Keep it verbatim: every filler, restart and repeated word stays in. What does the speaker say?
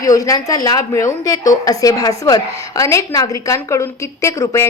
योजनांचा लाभ मिळवून देतो असे भासवत अनेक नागरिकांकडून कित्येक रुपयांची.